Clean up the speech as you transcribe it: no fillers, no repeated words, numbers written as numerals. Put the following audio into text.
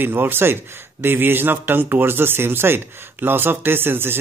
Involved side, deviation of tongue towards the same side, loss of taste sensation.